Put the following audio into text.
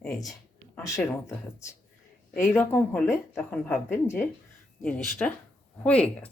এই যে আঁশের মতো হচ্ছে। এই রকম হলে তখন ভাববেন যে জিনিসটা হয়ে গেছে।